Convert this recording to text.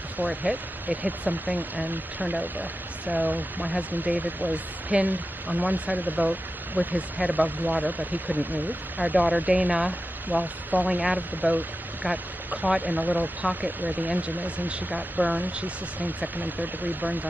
Before it hit, it hit something and turned over. So my husband David was pinned on one side of the boat with his head above water, but he couldn't move. Our daughter Dana, while falling out of the boat, got caught in a little pocket where the engine is, and she got burned. She sustained second and third degree burns.